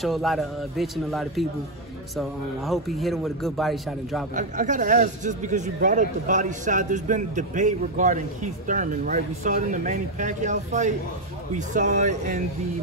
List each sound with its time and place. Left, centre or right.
0.0 s a man's voice: centre
4.4 s speech: right